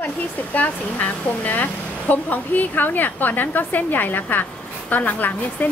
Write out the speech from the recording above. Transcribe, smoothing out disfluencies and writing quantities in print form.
วันที่ 19 สิงหาคมนะ ผมของพี่เขาเนี่ยก่อนนั้นก็เส้นใหญ่แล้วค่ะ ตอนหลังๆเนี่ยเส้น